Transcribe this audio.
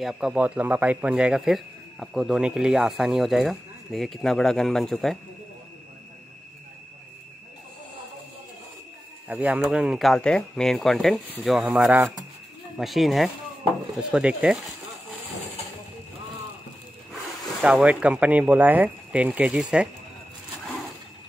ये आपका बहुत लंबा पाइप बन जाएगा, फिर आपको धोने के लिए आसानी हो जाएगा। देखिए कितना बड़ा गन बन चुका है। अभी हम लोग निकालते हैं मेन कंटेंट जो हमारा मशीन है, उसको देखते हैं। इसका वेट कंपनी बोला है 10 kg है।